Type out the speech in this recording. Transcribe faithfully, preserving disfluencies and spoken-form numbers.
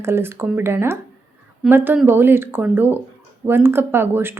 ಕಲಿಸ್ಕೊಂಡ್ಬಿಡೋಣ. ಮತ್ತೊಂದು ಬೌಲ್ ಇಟ್ಕೊಂಡು ಒಂದು ಕಪ್ ಆಗುವಷ್ಟು.